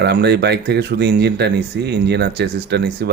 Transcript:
আর আমরা এই বাইক থেকে শুধু ইঞ্জিনটা নিছি, ইঞ্জিন আর চেসিসটা নিছি।